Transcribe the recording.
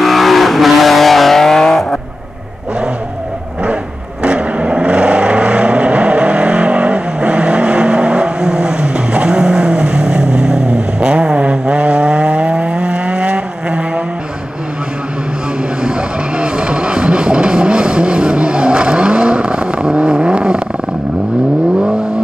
(no speech)